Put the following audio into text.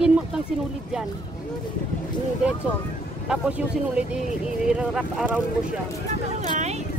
Mo tang sinulid dyan. Diretso. Tapos yung sinulid, i-wrap around mo siya.